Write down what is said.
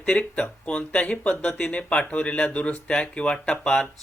व्यतिरिक्त कोणत्याही पद्धतीने पाठवलेल्या दुरुस्त्या किंवा टपाल.